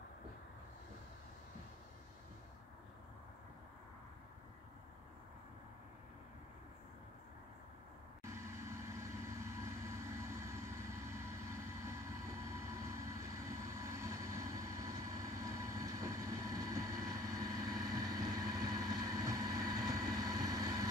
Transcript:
(no speech)